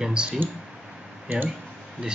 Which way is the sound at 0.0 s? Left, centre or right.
Centre.